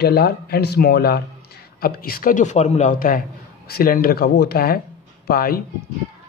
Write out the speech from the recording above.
R and small r। अब इसका जो फॉर्मूला होता है सिलेंडर का वो होता है पाई।